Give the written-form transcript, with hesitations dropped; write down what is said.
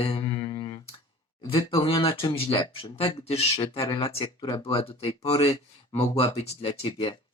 wypełniona czymś lepszym, tak? Gdyż ta relacja, która była do tej pory, mogła być dla ciebie